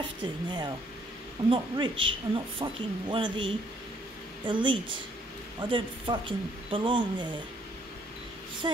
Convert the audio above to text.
To now. I'm not rich. I'm not fucking one of the elite. I don't fucking belong there.